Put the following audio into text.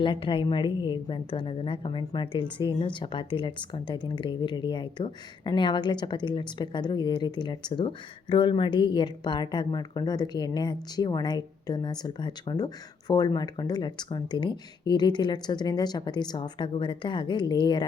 ಎಲ್ಲ ಟ್ರೈ ಮಾಡಿ ಹೇಗೆ ಬಂತು ಅನ್ನೋದನ್ನು ಕಮೆಂಟ್ ಮಾಡಿ ತಿಳಿಸಿ. ಇನ್ನು ಚಪಾತಿ ಲಟ್ಸ್ಕೊತಾ ಇದ್ದೀನಿ, ಗ್ರೇವಿ ರೆಡಿ ಆಯಿತು. ನಾನು ಯಾವಾಗಲೇ ಚಪಾತಿ ಲಟ್ಸ್ಬೇಕಾದ್ರೂ ಇದೇ ರೀತಿ ಲಟ್ಸೋದು. ರೋಲ್ ಮಾಡಿ ಎರಡು ಪಾರ್ಟಾಗಿ ಮಾಡಿಕೊಂಡು ಅದಕ್ಕೆ ಎಣ್ಣೆ ಹಚ್ಚಿ ಒಣ ಹಿಟ್ಟನ್ನು ಸ್ವಲ್ಪ ಹಚ್ಕೊಂಡು ಫೋಲ್ಡ್ ಮಾಡಿಕೊಂಡು ಲಟ್ಸ್ಕೊತೀನಿ. ಈ ರೀತಿ ಲಟ್ಸೋದ್ರಿಂದ ಚಪಾತಿ ಸಾಫ್ಟಾಗೂ ಬರುತ್ತೆ, ಹಾಗೆ ಲೇಯರ್.